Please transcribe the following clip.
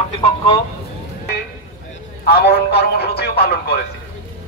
কর্তৃপক্ষ আমরণ কর্মসূচিও পালন করেছে।